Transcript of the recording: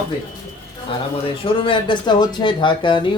হবে। আর আমাদের শোরুমের অ্যাড্রেসটা হচ্ছে ঢাকা নিউ।